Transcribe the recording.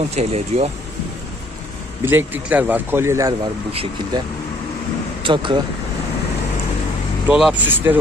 TL diyor. Bileklikler var, kolyeler var bu şekilde. Takı. Dolap süsleri.